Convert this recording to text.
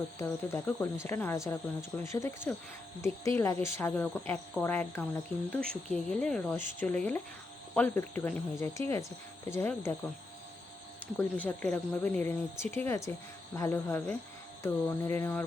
করতে হবে। তো দেখো কলমি শাকটা নাড়াচাড়া করে নিচ্ছি। কলমি শাক দেখছো, দেখতেই লাগে শাক এরকম এক কড়া এক গামলা, কিন্তু শুকিয়ে গেলে রস চলে গেলে অল্প একটুখানি হয়ে যায়, ঠিক আছে। তো যাই হোক দেখো কলমি শাকটা এরকমভাবে নেড়ে নিচ্ছি, ঠিক আছে, ভালোভাবে। তো নেড়ে নেওয়ার।